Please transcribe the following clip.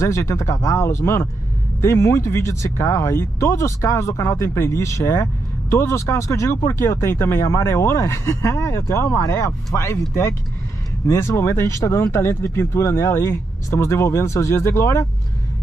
280 cavalos, mano. Tem muito vídeo desse carro aí. Todos os carros do canal tem playlist, é. Todos os carros que eu digo, porque eu tenho também a Mareona. Eu tenho uma Marea 5 Tech. Nesse momento a gente tá dando um talento de pintura nela aí. Estamos devolvendo seus dias de glória.